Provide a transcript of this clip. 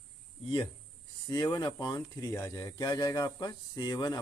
यह 7/3 आ जाएगा। क्या आ जाएगा आपका? 7।